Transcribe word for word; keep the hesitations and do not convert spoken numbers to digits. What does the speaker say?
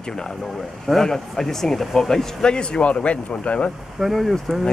Do not know where. Huh? I, I just sing at the pub. I used, I used to do all the weddings one time, huh? I know you used to.